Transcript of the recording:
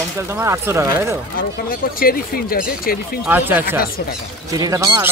Longtail তোমার 800 টাকা, তাই তো? আর ওখানে দেখো চেরি ফিঞ্চ আছে, চেরি ফিঞ্চ। আচ্ছা। 2800 টাকা। চেরিটা তোমার।